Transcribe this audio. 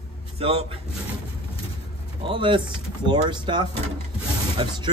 So all this floor stuff, I've stripped.